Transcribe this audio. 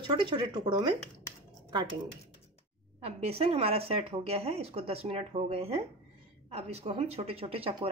छोटे छोटे टुकड़ों में काटेंगे। अब बेसन हमारा सेट हो गया है, इसको 10 मिनट हो गए हैं। अब इसको हम छोटे छोटे चकोरा।